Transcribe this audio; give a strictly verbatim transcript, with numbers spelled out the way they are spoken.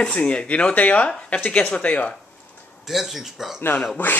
Yeah, do you know what they are? You have to guess what they are. Dancing sprouts. No, no.